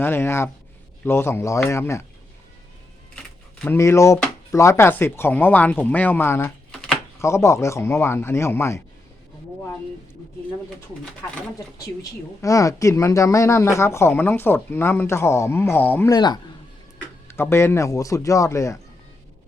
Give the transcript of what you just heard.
เลยนะครับ โล200นะครับเนี่ย มันมีโล180ของเมื่อวานผมไม่เอามานะเขาก็บอกเลยของเมื่อวาน อันนี้ของใหม่ ของเมื่อวานมันกินแล้วมันจะฉุนผัดแล้วมันจะฉิวฉิว กลิ่นมันจะไม่นั่นนะครับ ของมันต้องสดนะ มันจะหอมหอมเลยล่ะ กระเบนเนี่ยโหสุดยอดเลยอะ